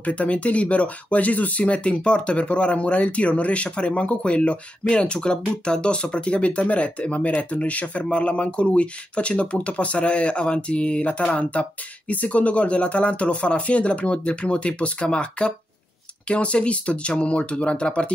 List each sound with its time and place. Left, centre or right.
0.0 s speech: left